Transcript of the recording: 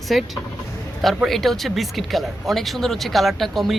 Set. তারপর এটা হচ্ছে বিস্কিট কালার, অনেক সুন্দর হচ্ছে কালারটা।